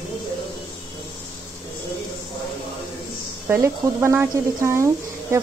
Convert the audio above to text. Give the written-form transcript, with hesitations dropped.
पहले खुद बना के दिखाएं या।